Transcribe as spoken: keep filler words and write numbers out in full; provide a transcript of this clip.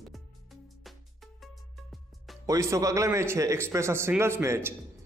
और इस शो का अगला मैच है एक special singles match.